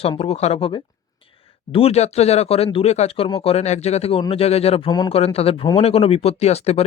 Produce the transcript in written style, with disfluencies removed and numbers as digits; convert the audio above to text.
সম্পর্ক খারাপ হবে। দূর যাত্রা যারা করেন, দূরে কাজকর্ম করেন, এক জায়গা থেকে অন্য জায়গায় যারা ভ্রমণ করেন, তাদের ভ্রমণে কোনো বিপত্তি আসতে পারে।